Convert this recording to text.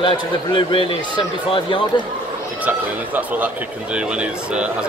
Out of the blue, really, 75 yarder. Exactly, and if that's what that kid can do when he's has